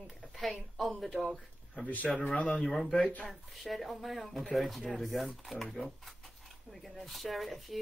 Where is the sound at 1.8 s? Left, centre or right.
Left.